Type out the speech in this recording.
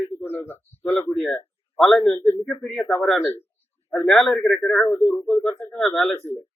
சொல்லக்கூடிய பலன் வந்து மிகப்பெரிய தவறானது. அது மேல இருக்கிற கிரகம் வந்து ஒரு 30% தான் வேலை செய்யும்.